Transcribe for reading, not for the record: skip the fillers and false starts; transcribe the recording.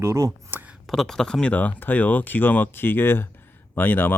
정도로 파닥파닥합니다. 타이어 기가 막히게 많이 남아.